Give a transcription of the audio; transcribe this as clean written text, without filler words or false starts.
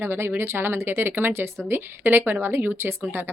వల్ల ఈ వీడియో చాలా మందికి అయితే రికమెండ్ చేస్తుంది. తెలియకపోయిన వాళ్ళు యూజ్ చేసుకుంటారు.